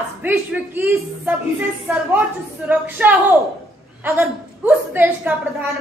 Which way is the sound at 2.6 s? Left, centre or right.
Centre.